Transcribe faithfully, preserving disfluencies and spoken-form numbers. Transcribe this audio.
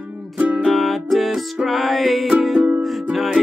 Cannot describe. Nice.